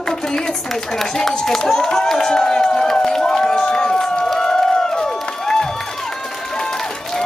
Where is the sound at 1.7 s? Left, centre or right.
Centre.